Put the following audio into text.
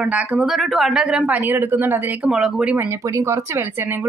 ഉണ്ടാക്കുന്നത്. ഒരു 200 ഗ്രാം പനീർ എടുക്കുന്നുണ്ട്. അതിലേക്ക് മുളക് പൊടി, മഞ്ഞൾപ്പൊടിയും കുറച്ച് വെളിച്ചെണ്ണയും കൂടി.